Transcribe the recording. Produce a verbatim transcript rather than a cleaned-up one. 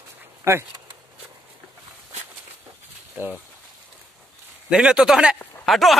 Hai. Tuh. Nah ini tuh tuh nek. Aduh.